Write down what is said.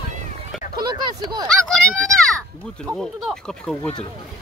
この貝すごい。あ、これもだ。動いてる。お、ピカピカ動いてる。